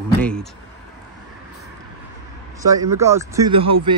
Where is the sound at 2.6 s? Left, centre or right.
Centre.